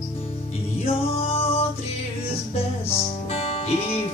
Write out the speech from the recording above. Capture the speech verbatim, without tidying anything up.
Your is best. If.